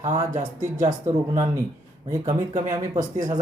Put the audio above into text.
हा जास्तीत जास्त रुग्णांनी, म्हणजे कमीत कमी आम्ही 35,000.